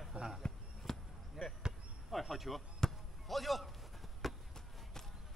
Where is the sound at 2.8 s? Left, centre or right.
Centre.